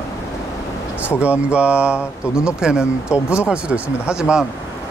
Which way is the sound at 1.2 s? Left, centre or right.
Centre.